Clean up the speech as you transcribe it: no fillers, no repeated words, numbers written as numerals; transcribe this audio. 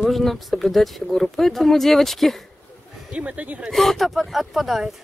Нужно соблюдать фигуру. Поэтому, девочки, Им это не грозит. Кто-то отпадает.